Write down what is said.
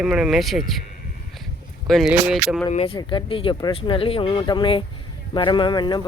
મને મેસેજ, કોઈને લેવી હોય તો મને મેસેજ કરી દીજો પર્સનલી, હું તમને મારા મામા નંબર.